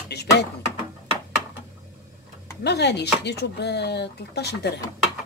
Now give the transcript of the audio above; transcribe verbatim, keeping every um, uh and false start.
عجباتني، ما غاليش، خديته ب ثلاثة عشر درهم.